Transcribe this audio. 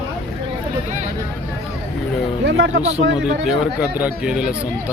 ఈడ మీరు చూస్తున్నది దేవరకద్ర గేదెల సంత.